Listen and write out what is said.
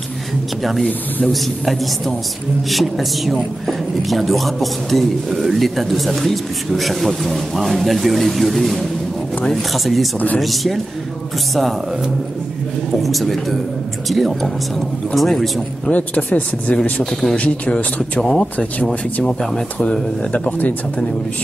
Qui permet là aussi à distance chez le patient eh bien, de rapporter l'état de sa prise, puisque chaque fois qu'on a une alvéole est violée, on a une traçabilité sur le logiciel. Tout ça, pour vous, ça va être du petit lait d'entendre ça, non, de voir cette évolution. Oui, tout à fait. C'est des évolutions technologiques structurantes qui vont effectivement permettre d'apporter une certaine évolution.